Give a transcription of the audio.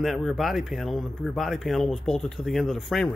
That rear body panel, and the rear body panel was bolted to the end of the frame.